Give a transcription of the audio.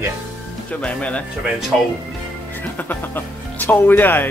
嘅。出名咩咧？出名粗。粗即係。